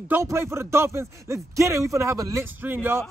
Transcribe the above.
Don't play for the Dolphins. Let's get it. We finna have a lit stream, y'all.